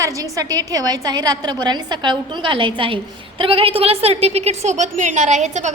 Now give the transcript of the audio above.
चार्जिंगसाठी ठेवायचं आहे रात्रभर आणि सकाळ उठून घालायचं आहे. तर बघा, हे तुम्हाला सर्टिफिकेट सोबत मिळणार आहे. ह्याचं बघा.